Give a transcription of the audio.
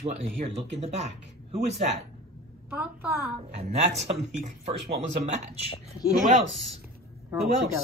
Here, look in the back. Who is that? Papa. And that's the first one was a match. Yeah. Who else? Who else?